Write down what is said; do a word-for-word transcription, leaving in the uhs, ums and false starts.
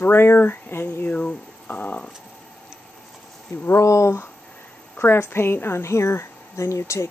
Brayer and you, uh, you roll craft paint on here. Then you take